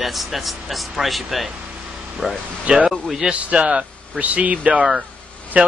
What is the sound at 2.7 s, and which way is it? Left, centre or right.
A man's voice, right.